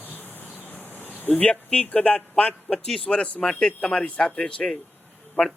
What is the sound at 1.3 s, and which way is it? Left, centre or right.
A man's voice, left.